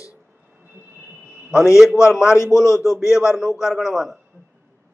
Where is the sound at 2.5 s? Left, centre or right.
Left.